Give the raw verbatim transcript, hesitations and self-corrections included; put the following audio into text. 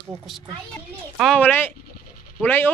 Focus ko. Oh, walay. Walay.